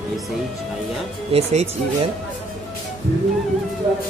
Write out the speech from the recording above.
SHIR SHEL।